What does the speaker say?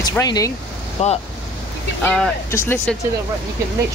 It's raining, but just listen to the. You can literally.